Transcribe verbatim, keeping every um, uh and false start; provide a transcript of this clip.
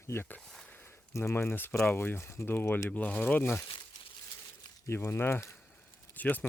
Як на мене, справою доволі благородна. І вона, чесно.